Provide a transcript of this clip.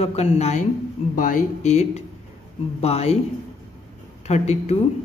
आपका 9 by 8 by 32।